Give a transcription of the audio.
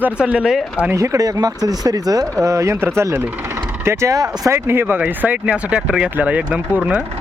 चाललेलं आहे आणि इकडे एक मागचं सरीचं यंत्र चाललेलं आहे. त्याच्या साईडने हे बघा, हे साईडने असं ट्रॅक्टर घेतलेला आहे एकदम पूर्ण.